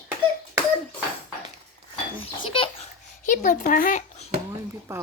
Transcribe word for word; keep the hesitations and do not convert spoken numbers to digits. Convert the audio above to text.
คิดดิพี่เปิดฝาให้ โอ้ยพี่เปา